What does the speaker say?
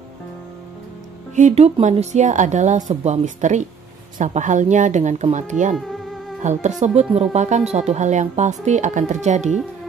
Hidup manusia adalah sebuah misteri, sama halnya dengan kematian. Hal tersebut merupakan suatu hal yang pasti akan terjadi.